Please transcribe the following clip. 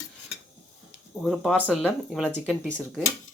ஒரு பார்சலில் இவ்வளோ chicken piece இருக்குது.